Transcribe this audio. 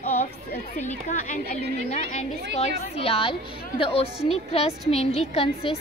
Of silica and alumina and is called sial. The oceanic crust mainly consists